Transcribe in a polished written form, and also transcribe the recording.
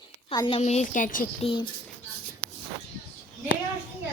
Annem uyurken çektiğim.